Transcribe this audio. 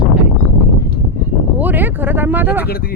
हो रे, खरंच. आणि मग आता. तिकडे.